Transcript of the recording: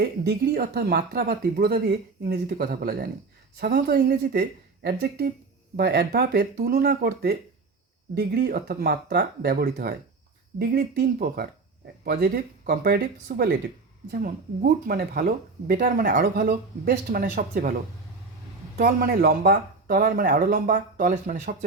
Degree অর্থাৎ মাত্রা বা তীব্রতা দিয়ে ইংরেজিতে কথা বলা যায়নি। সাধারণত ইংরেজিতে অ্যাডজেক্টিভ বা অ্যাডভার্বের তুলনা করতে ডিগ্রি অর্থাৎ মাত্রা ব্যবহৃত হয়। ডিগ্রি তিন প্রকার: positive, comparative, superlative. যেমন গুড মানে ভালো, বেটার মানে আরও ভালো, বেস্ট মানে সবচেয়ে ভালো, টল মানে লম্বা, টলার মানে আরও লম্বা, টলেস্ট মানে সবচেয়ে।